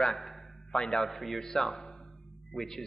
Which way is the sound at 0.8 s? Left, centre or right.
Centre.